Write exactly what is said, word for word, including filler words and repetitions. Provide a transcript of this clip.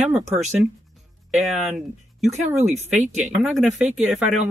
Camera person, and you can't really fake it. I'm not gonna fake it if I don't.